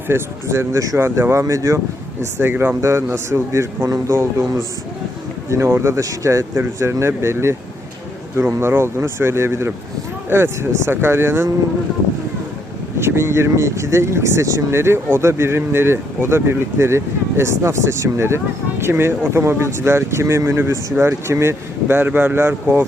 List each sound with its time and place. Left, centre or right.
0.1 s speech: right
2.4 s speech: right
8.5 s speech: right
13.0 s speech: right